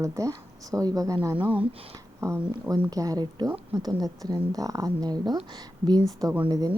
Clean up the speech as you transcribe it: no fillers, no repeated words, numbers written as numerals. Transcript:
So ಇವಾಗ ನಾನು ಒಂದು ಕ್ಯಾರೆಟು ಮತ್ತೊಂದು 10ರಿಂದ 12 ಬೀನ್ಸ್ ತೊಗೊಂಡಿದ್ದೀನಿ.